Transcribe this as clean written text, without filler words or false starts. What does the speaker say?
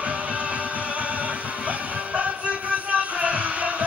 熱くさせる。